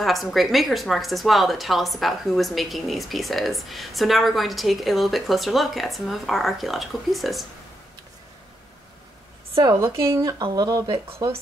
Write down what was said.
Have some great maker's marks as well that tell us about who was making these pieces. So now we're going to take a little bit closer look at some of our archaeological pieces. So looking a little bit closer.